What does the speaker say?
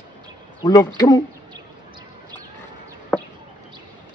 We love it. Come on.